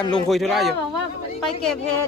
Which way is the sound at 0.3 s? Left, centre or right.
Centre.